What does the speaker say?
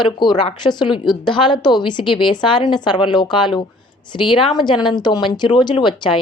వరకు రాక్షసులు యుద్ధాలతో విసిగి వేసారిన సర్వలోకాలు శ్రీరామ జననంతో మంచి రోజులు వచ్చాయి.